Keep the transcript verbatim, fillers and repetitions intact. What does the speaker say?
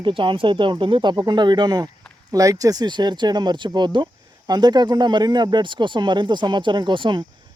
Chance అయితే ఉంటుంది. తప్పకుండా వీడియోను లైక్ చేసి షేర్ చేయడం మర్చిపోవద్దు. అంతేకాకుండా మరిన్ని అప్డేట్స్ కోసం, మరింత సమాచారం కోసం.